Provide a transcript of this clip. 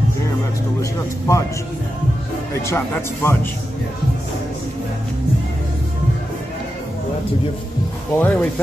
Damn, that's delicious. That's fudge. Hey, Chop, that's fudge. That's a gift. Well, anyway,